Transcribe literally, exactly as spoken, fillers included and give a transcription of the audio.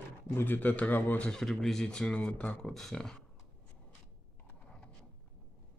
Будет это работать приблизительно вот так вот все.